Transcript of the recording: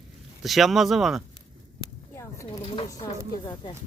Dışı yanmaz değil mi ana? Yansın oğlum, bunu ısrarlık ya zaten.